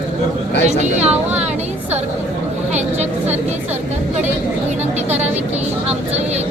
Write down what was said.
त्यांनी काय सांगाल? यावं आणि ह्यांच्यासारखे सरकारकडे विनंती करावी की आमचं हे.